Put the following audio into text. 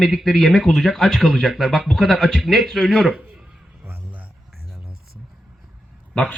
Yemedikleri yemek olacak, aç kalacaklar. Bak bu kadar açık net söylüyorum. Vallahi helal olsun. Bak.